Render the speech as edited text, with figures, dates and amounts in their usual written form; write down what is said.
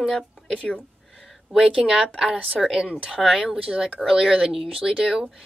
If you're waking up at a certain time, which is like earlier than you usually do,